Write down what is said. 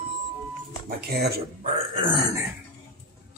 My calves are burning.